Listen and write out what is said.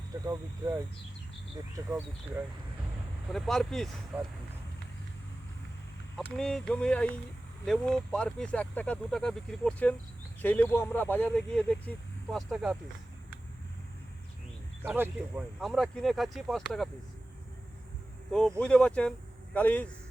টাকাও বিক্রি হয়, 1.5 টাকাও বিক্রি হয়। মানে per piece? Per piece. আপনি জমি এই লেবু পার পিস 1 টাকা 2 টাকা বিক্রি করছেন, সেই লেবু আমরা বাজারে গিয়ে দেখছি 5 টাকা পিস। আমরা কিনে খাচ্ছি 5 টাকা পিস। তো বুঝতে পারছেন গাইজ।